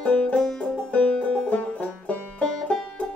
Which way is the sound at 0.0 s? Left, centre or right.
Left.